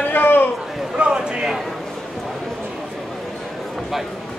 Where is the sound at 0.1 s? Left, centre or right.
Left.